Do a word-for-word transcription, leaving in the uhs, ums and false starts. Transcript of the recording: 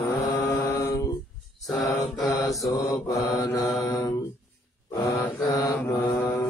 สักกะโสปานัง ปะทะมัง